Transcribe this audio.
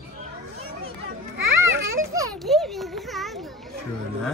Şöyle.